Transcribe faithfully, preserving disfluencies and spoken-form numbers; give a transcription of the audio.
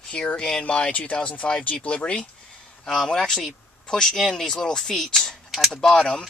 Here in my two thousand five Jeep Liberty. Uh, I'm gonna actually push in these little feet at the bottom.